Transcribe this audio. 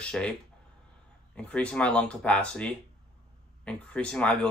Shape, increasing my lung capacity, increasing my ability.